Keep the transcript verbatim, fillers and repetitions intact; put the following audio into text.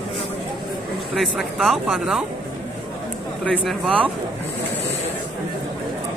três Fractal, padrão. três Nervall.